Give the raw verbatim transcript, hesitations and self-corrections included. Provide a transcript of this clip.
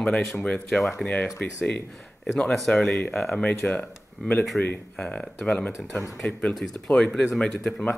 Combination with JOAC and the A S B C is not necessarily a, a major military uh, development in terms of capabilities deployed, but it is a major diplomatic.